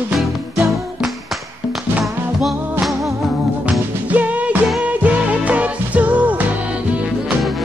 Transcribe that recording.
Be done by one. Yeah, it takes two.